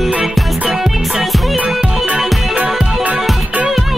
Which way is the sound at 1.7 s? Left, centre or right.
Right.